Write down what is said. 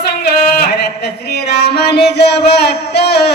संग. भरत श्रीराम निज भक्त.